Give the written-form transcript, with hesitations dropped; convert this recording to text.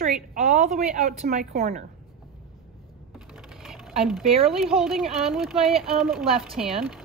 Straight all the way out to my corner. I'm barely holding on with my left hand.